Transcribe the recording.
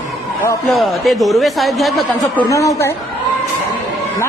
आपलं ते धोरवे साहेब जे आहेत ना, त्यांचं पूर्ण नाव काय?